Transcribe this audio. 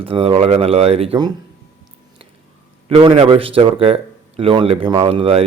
വളരെ നല്ലതായിരിക്കും. ലോണിന് അപേക്ഷിച്ചവർക്ക് ലോൺ ലഭ്യമാകുന്നതായിരിക്കും.